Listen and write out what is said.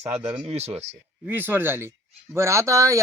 साधारण 20 वर्ष. 20 वर झाली. बरं, आता.